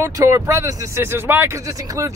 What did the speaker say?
Tour, brothers and sisters. Why? Because this includes